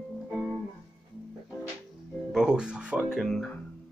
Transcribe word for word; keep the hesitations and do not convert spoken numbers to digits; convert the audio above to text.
Both fucking.